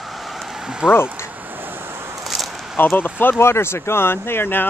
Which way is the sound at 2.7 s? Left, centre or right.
Left.